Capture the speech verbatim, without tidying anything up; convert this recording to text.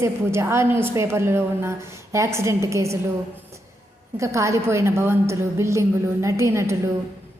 పూజ. ఆ న్యూస్ పేపర్లలో ఉన్న యాక్సిడెంట్ కేసులు, ఇంకా కాలిపోయిన భవంతులు, బిల్డింగులు, నటీనటులు.